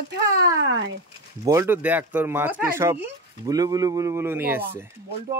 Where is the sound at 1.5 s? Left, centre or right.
Centre.